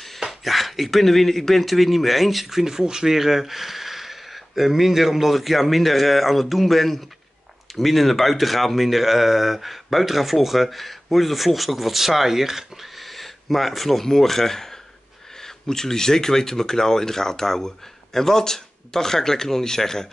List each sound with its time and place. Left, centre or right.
0.3 s speech: centre
2.6 s speech: right
3.1 s speech: centre
13.0 s a sound: centre
14.0 s speech: centre